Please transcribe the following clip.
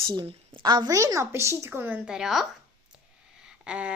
А ви напишіть в коментарях.